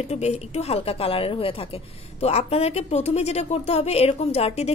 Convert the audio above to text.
একটু হালকা কালারের হয়ে থাকে। তো আপনাদেরকে প্রথমে যেটা করতে হবে, এরকম জারটি।